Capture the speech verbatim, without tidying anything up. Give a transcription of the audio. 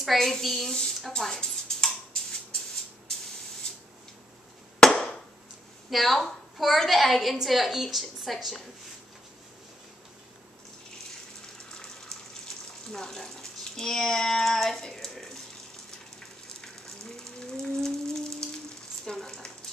Spray the appliance. Now, pour the egg into each section. Not that much. Yeah, I figured. Still not that much.